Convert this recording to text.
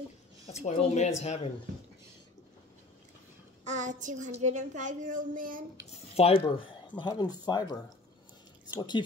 That's why old man's having. A 205-year-old man. Fiber. I'm having fiber. It's what keeps.